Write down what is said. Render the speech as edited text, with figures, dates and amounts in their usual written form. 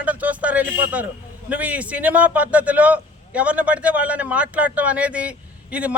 గంటలు చూస్తారు, వెళ్ళిపోతారు. నువ్వు ఈ సినిమా పద్ధతిలో ఎవరిని పడితే వాళ్ళని మాట్లాడటం అనేది ఇది.